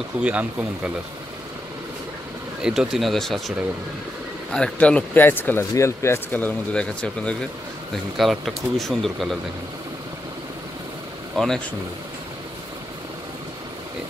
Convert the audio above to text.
খুবই uncommon colour, এটাও 3700 টাকা পড়বে। আর একটা হলো পেঁয়াজ কালার, রিয়েল পেঁয়াজ কালারের মধ্যে দেখাচ্ছি আপনাদেরকে। দেখেন কালারটা খুবই সুন্দর কালার, দেখেন অনেক সুন্দর।